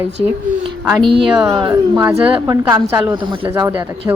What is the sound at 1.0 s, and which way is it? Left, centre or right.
Speech, right.